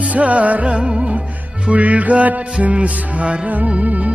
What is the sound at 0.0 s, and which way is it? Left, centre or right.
Music, right.